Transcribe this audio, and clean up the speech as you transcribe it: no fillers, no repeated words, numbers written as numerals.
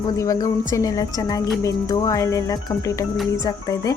ಇವಾಗ ಹುಣಸೆಹಣ್ಣೆಲ್ಲ ಚೆನ್ನಾಗಿ ಬೆಂದು ಆಯಿಲೆಲ್ಲ ಕಂಪ್ಲೀಟಾಗಿ ರಿಲೀಸ್ ಆಗ್ತಾಯಿದೆ.